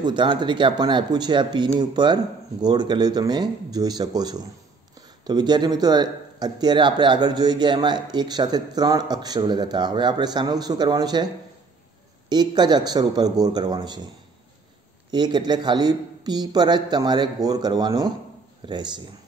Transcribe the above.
ઉદાહરણ તરીકે આપણને આપ્યું છે, આ પીની ઉપર ગોળ કરેલું તમે જોઈ શકો છો. તો વિદ્યાર્થી મિત્રો, અત્યારે આપણે આગળ જોઈ ગયા એમાં એક સાથે ત્રણ અક્ષરો લેતા હતા. હવે આપણે શાનું શું કરવાનું છે? એક જ અક્ષર ઉપર ગોળ કરવાનું છે. એક એટલે ખાલી પી પર જ તમારે ગોળ કરવાનો રહેશે.